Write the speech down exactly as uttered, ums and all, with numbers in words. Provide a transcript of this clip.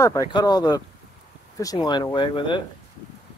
I cut all the fishing line away with it.